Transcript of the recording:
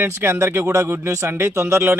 ఫ్రెండ్స్కి అందరికీ కూడా గుడ్ న్యూస్ అండి. తొందరలోనే.